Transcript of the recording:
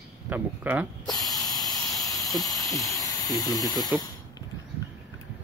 Kita buka. Ini belum ditutup.